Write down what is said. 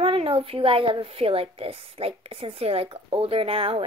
I want to know if you guys ever feel like this, like since you're like older now.